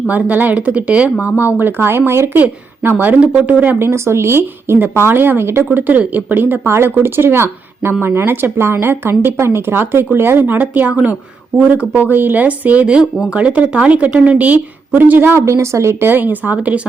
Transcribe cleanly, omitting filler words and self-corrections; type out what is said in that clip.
மருந்தெல்லாம் எடுத்துக்கிட்டு மாமா உங்களுக்கு காயமாயிருக்கு, நான் மருந்து போட்டு வரேன் அப்படின்னு சொல்லி இந்த பாலையும் அவன்கிட்ட கொடுத்துரு. எப்படி இந்த பாலை குடிச்சிருவான். நம்ம நினைச்ச பிளானை கண்டிப்பா இன்னைக்கு ராத்திரிக்குள்ளேயாவது நடத்தி ஆகணும். ஊருக்கு போகையில சேது உன் கழுத்துல தாலி கட்டணும்டி, புரிஞ்சுதா அப்படின்னு சொல்லிட்டு இங்க சாவித்திரி.